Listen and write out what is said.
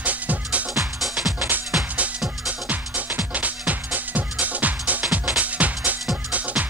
(no speech)